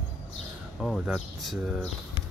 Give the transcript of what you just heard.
Oh, that.